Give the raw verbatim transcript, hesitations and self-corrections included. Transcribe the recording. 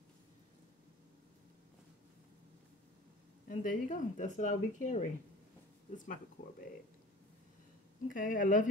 And there you go. That's what I'll be carrying. This Michael Kors bag. Okay, I love you.